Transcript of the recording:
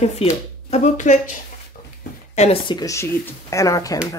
Can feel a booklet and a sticker sheet and our canvas.